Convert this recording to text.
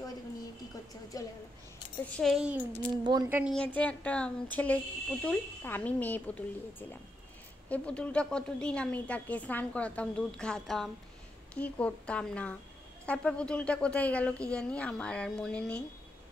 ওই দেখো নিয়ে কী করছে, ও চলে গেলো। তো সেই বোনটা নিয়েছে একটা ছেলে পুতুল, তা আমি মেয়ে পুতুল নিয়েছিলাম। এই পুতুলটা কতদিন আমি তাকে স্নান করাতাম, দুধ খাওয়াতাম, কী করতাম না। তারপর পুতুলটা কোথায় গেল কি জানি, আমার আর মনে নেই।